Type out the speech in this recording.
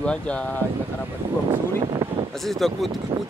Kiwanja imekarabatiwa mzuri na sisi tutakuwa tukikuja.